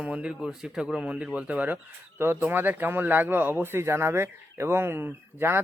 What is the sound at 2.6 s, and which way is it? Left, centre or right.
Speech, right.